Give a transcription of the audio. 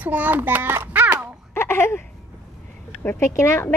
Wombat. Ow. Uh-oh. We're picking out.